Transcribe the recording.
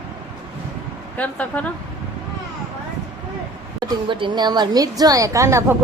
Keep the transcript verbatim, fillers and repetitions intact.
કરતો ખરો. બટિંગ બટિંગ ને અમાર મીત જો અહીંયા કાના ભગવાન.